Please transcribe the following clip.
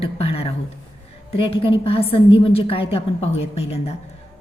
पाहणार आहोत. तर या ठिकाणी पहा, संधी म्हणजे काय ते आपण पाहूयात पहिल्यांदा.